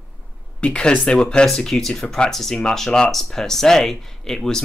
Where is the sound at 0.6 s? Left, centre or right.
Centre.